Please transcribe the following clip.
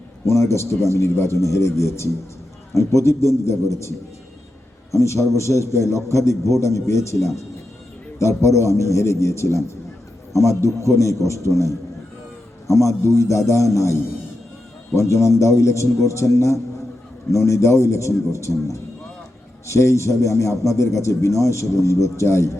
ওনার কাছ থেকে আমি নির্বাচনে হেরে গিয়েছি। আমি প্রতিদ্বন্দ্বিতা করেছি, আমি সর্বশেষ প্রায় লক্ষাধিক ভোট আমি পেয়েছিলাম, তারপরেও আমি হেরে গিয়েছিলাম। আমার দুঃখ নেই, কষ্ট নেই। আমার দুই দাদা নাই, পঞ্চানন দাও ইলেকশন করছেন না, ননীদাও ইলেকশন করছেন না। সেই হিসাবে আমি আপনাদের কাছে বিনয়ের সাথে অনুরোধ চাই।